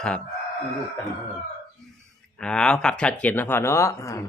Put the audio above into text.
ครับ ลูกกันเพิ่ม อ้าว ภาพชัดเจนนะพ่อเนาะ